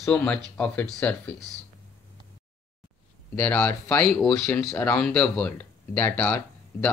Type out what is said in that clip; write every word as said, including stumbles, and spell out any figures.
So much of its surface. There are five oceans around the world, that are the